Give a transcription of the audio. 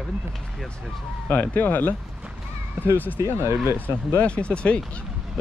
Jag vet inte ens vad Stenshuset. Nej, inte jag heller. Ett hus i sten här i bevisligen. Där finns ett fik.